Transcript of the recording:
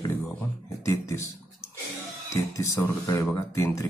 इकडे घेऊ आपण. हे 33, 33चा वर्ग काय आहे बघा, 3 त्रिक.